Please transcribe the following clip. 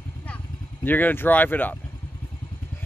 No. You're going to drive it up.